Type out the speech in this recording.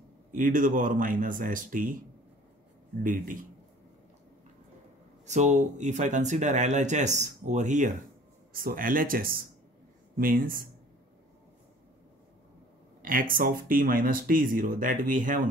E to the power minus st dt. So if I consider LHS over here, so LHS means x of t minus t0 that we have.